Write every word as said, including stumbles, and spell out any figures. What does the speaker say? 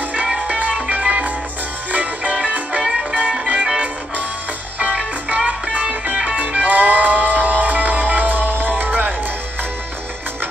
All right.